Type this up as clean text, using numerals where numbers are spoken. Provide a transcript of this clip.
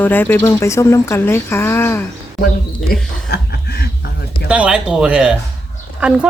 ตัวใดไปเบิ่งไปส้มน้ำกันเลยค่ะ เบิ่งสิเอาเจ้า ตั้งหลายตัวแท้ อันคน